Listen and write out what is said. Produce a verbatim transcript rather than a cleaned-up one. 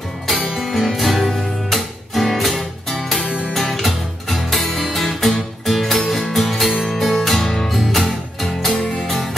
(no speech)